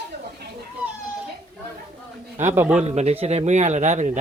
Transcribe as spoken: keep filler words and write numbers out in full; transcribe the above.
อ่ะประบุญบัดนี้สิได้เมื่อแล้วได้เป็น